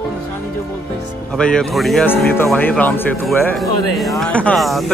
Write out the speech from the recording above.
निशानी जो बोलते हैं। अबे ये थोड़ी है असली तो भाई राम सेतु है। अरे यार। हाँ, तो।